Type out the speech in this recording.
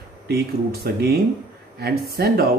Take roots again and send out.